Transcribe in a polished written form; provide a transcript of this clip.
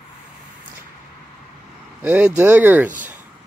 Hey diggers!